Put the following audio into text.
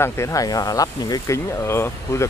Đang tiến hành lắp những cái kính ở khu vực.